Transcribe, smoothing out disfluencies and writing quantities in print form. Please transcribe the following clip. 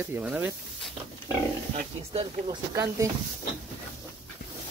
Ya van a ver. Aquí está el polvo secante.